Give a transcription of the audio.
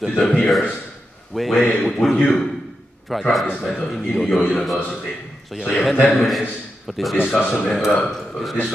To the peers, where would you try this method in your university? So you have 10 minutes for discussion.